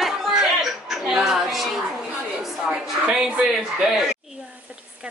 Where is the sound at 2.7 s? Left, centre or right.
Centre.